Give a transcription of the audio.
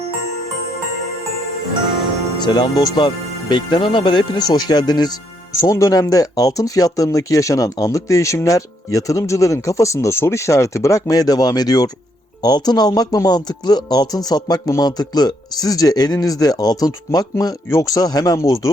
Selam dostlar. Beklenen habere hepiniz hoş geldiniz. Son dönemde altın fiyatlarındaki yaşanan anlık değişimler yatırımcıların kafasında soru işareti bırakmaya devam ediyor. Altın almak mı mantıklı, altın satmak mı mantıklı? Sizce elinizde altın tutmak mı yoksa hemen bozdurup